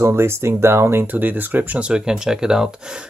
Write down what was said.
Listing down into the description so you can check it out.